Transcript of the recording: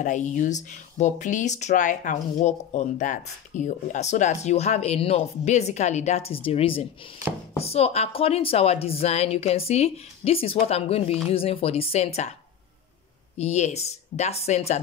I use, but please try and work on that so that you have enough. Basically, that is the reason. So according to our design, you can see this is what I'm going to be using for the center. Yes, that center.